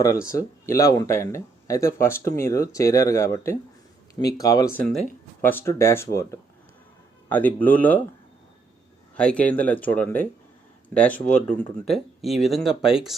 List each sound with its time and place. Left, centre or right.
0.3 s speech: centre
4.9 s speech: centre
9.1 s a man's voice: centre
11.1 s speech: left
11.4 s speech: centre